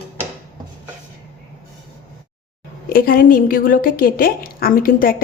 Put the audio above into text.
এখানে নিমকিগুলোকে কেটে আমি কিন্তু একটা